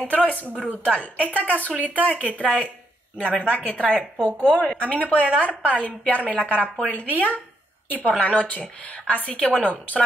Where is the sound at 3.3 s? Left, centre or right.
Left.